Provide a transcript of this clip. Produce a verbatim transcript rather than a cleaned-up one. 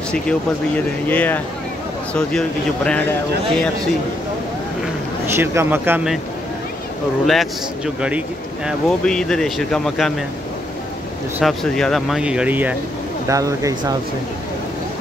सी के ऊपर भी ये ये है सऊदी अरब की जो ब्रांड है वो के एफ सी शिरका मक्का में, और रोलेक्स जो घड़ी है वो भी इधर है शिरका मक्का में है, जो सबसे ज़्यादा महंगी घड़ी है डॉलर के हिसाब से।